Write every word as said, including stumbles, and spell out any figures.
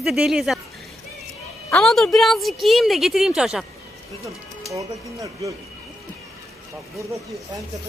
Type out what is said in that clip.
De deliyiz. Ama dur birazcık giyeyim de getireyim çarşaf. Kızım, oradakiler gök. Bak buradaki en tepe.